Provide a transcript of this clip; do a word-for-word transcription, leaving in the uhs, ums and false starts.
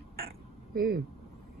Mm.